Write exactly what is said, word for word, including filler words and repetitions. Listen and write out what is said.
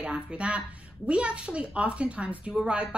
After that. We actually oftentimes do arrive by